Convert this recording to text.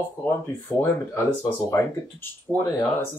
Aufgeräumt wie vorher mit alles, was so reingeditscht wurde. Ja, es